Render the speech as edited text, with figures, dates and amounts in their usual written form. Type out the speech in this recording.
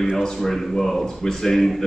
Elsewhere in the world, we're seeing that.